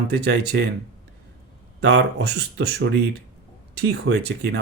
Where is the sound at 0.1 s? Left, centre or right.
Right.